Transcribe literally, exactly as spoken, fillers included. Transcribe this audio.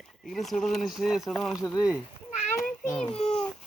এগুলো ছোট জিনিস রে, ছোট মানুষের রে। আমি।